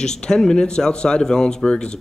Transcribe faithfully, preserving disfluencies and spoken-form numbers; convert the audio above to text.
Just ten minutes outside of Ellensburg is a